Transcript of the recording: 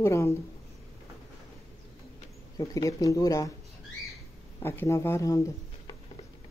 Pendurando. Eu queria pendurar aqui na varanda.